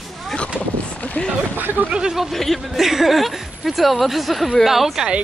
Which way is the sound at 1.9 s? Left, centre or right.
Right.